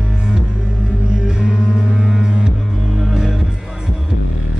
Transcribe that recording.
(no speech)